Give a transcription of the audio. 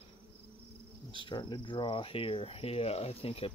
I'm starting to draw here. Yeah, I think I